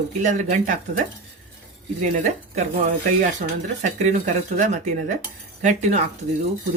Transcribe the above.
ಇಲ್ಲಾಂದ್ರೆ ಗಂಟು ಆಗ್ತದೆ. ಇದ್ರೇನದ ಕೈ ಆಡ್ಸೋಣ ಅಂದ್ರೆ ಸಕ್ಕರೆನೂ ಕರಗ್ತದ, ಮತ್ತೇನದ ಗಟ್ಟಿನೂ ಆಗ್ತದೆ ಇದು.